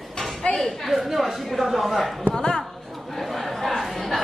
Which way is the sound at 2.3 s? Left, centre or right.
Left.